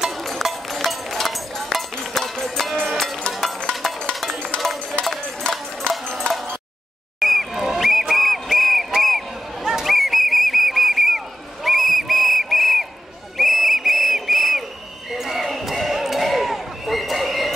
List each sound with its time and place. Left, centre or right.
0.1 s music: centre
3.7 s music: centre
4.1 s music: centre
5.0 s clip-clop: left
5.5 s music: centre
7.2 s a sound: centre
9.6 s whistle: centre
15.0 s basketball bounce: centre